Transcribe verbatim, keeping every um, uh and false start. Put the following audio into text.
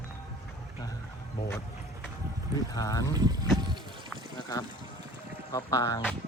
อ่าโบสถ์ วิหาร นะครับ พระปราง